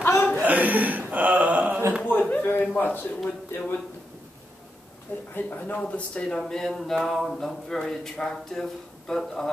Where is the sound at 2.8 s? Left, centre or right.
Left.